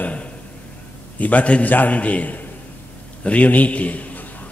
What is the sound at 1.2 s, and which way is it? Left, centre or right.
Speech, left.